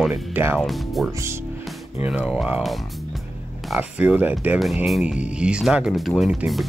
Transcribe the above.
It down worse. You know, I feel that Devin Haney, he's not going to do anything but